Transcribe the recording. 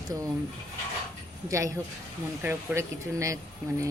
তো যাই হোক, মন খারাপ করে কিছু নেই, মানে।